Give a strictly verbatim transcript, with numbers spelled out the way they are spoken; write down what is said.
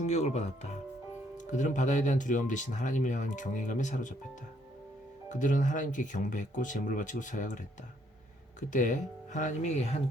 충격을 받았다. 그들은 바다에 대한 두려움 대신 하나님을 향한 경외감에 사로잡혔다. 그들은 하나님께 경배했고 제물을 바치고 서약을 했다. 그때 하나님이 한